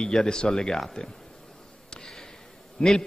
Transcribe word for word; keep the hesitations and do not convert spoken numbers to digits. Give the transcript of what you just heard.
Ad esso allegate. Nel